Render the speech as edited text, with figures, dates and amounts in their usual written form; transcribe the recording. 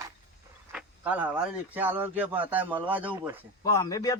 કાલ સવારે રિક્ષા હાલવાનું કે પણ અત્યારે મળવા જવું પડશે. પણ અમે બે.